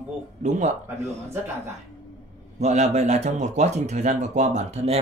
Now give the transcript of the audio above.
Đúng không ạ? Và đường nó rất là dài. Gọi là vậy là trong một quá trình thời gian vừa qua bản thân em.